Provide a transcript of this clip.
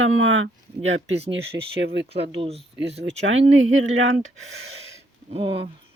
Сама. Я пізніше ще викладу із звичайних гірлянд. О.